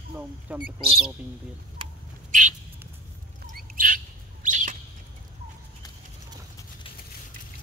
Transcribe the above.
ដុំចំតកូលតពីទៀត។